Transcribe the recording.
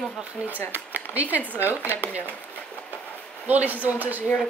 Helemaal van genieten. Wie vindt het ook? Let me know. Bolly zit ondertussen heerlijk.